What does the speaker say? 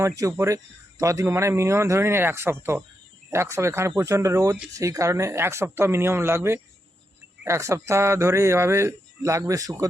হচ্ছে উপরে ততদিন, মানে মিনিমাম ধরে নিন এক সপ্তাহ। এক সপ্তাহ এখানে প্রচণ্ড রোদ, সেই কারণে এক সপ্তাহ মিনিমাম লাগবে। এক সপ্তাহ ধরে এভাবে লাগবে শুকো।